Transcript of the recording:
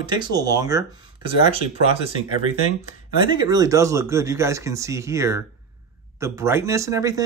It takes a little longer because they're actually processing everything. And I think it really does look good. You guys can see here the brightness and everything.